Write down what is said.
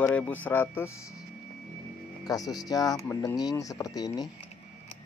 2100 kasusnya mendenging seperti ini.